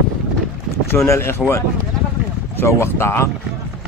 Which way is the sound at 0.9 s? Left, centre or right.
Left.